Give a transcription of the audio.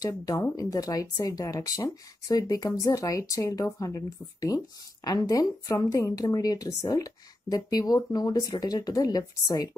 Step down in the right side direction, so it becomes the right child of 115. And then from the intermediate result, the pivot node is rotated to the left side.